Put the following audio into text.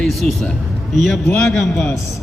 Иисуса. I ja błagam was.